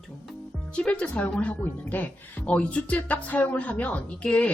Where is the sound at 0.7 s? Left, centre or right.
Centre.